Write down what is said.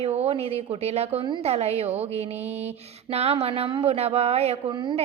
యోనిధి కుటిల కుంతల యోగిని నామనంబున బాయకుండె.